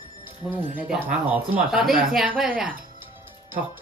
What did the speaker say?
我们问了点，他换啥子嘛？到底1000块钱。好。